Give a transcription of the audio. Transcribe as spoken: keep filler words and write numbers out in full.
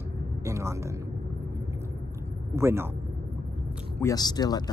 in London. We're not. We are still at the